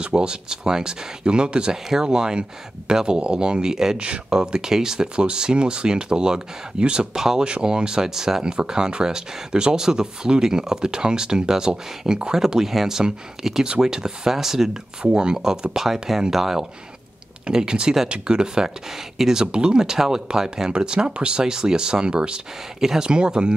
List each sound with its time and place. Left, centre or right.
0.0 s speech: right
7.2 s speech: centre
14.7 s speech: right
19.4 s speech: right
22.8 s speech: centre
23.0 s speech: right